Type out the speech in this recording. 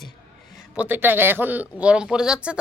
প্রত্যেকটা এখন গরম পড়ে যাচ্ছে তো।